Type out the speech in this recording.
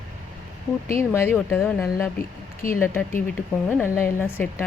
ஊற்றி இது மாதிரி ஒரு தடவை நல்லா அப்படி கீழே தட்டி விட்டுக்கோங்க. நல்லா எல்லாம் செட்.